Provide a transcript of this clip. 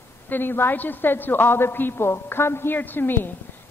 Then Elijah said to all the people, "Come here to me."